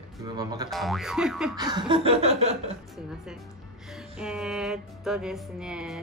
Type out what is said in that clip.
ふむママが噛む。すいません。ですね。